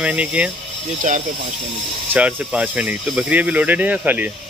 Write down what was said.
महीने की है? ये 4 से 5 महीने की। 4 से 5 महीने की। तो बकरी अभी लोडेड है या खाली है?